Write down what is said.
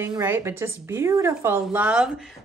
Right? But just beautiful. Love.